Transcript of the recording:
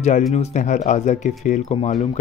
जालीनूस ने हर आज़ा के फ़ेल को मालूम।